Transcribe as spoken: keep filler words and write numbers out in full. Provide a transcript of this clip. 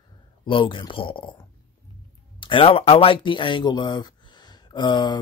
Logan Paul. And I, I like the angle of, uh,